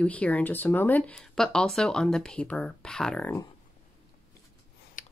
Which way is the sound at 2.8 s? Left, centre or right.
Centre.